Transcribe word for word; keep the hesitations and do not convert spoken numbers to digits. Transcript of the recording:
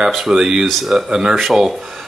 Where they use uh, inertial.